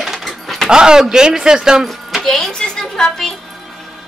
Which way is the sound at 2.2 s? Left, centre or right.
Centre.